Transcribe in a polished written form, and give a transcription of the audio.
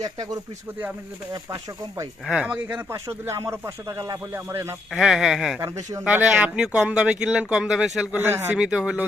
একটা গরু পিস প্রতি আমি যদি 500 কম পাই, আমাকে এখানে 500 দিলে আমারও 500 টাকা লাভ হলে আমার এনাফ। হ্যাঁ হ্যাঁ হ্যাঁ কারণ বেশি তাহলে আপনি কম দামে কিনলেন, কম দামে সেল করলেন, সীমিত হলো।